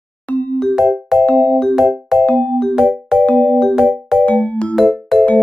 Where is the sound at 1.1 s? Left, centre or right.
Centre.